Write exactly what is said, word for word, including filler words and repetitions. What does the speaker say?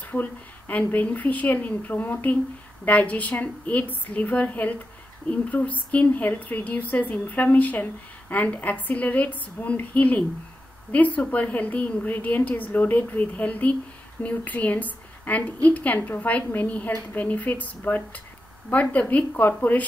And beneficial in promoting digestion, aids liver health, improves skin health, reduces inflammation and accelerates wound healing. This super healthy ingredient is loaded with healthy nutrients and it can provide many health benefits, but, but the big corporations